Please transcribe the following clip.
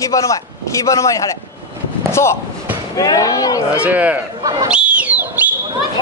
キーパーの前、キーパーの前に張れ。そう。ナイス。